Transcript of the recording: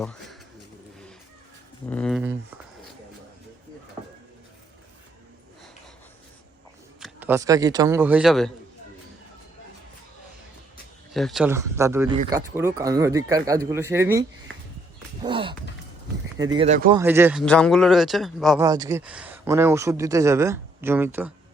তো আজকে কি চঙ্গ হয়ে যাবে? যাক, চলো দাদু ওইদিকে কাজ করুক, আমি ওদিককার কাজগুলো সেরে নিই। এদিকে দেখো এই যে ড্রামগুলো রয়েছে, বাবা আজকে মনে হয় ওষুধ দিতে যাবে জমিতে।